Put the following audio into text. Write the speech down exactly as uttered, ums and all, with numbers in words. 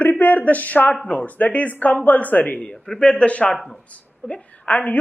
Prepare the short notes, that is compulsory here. Prepare the short notes, okay, and.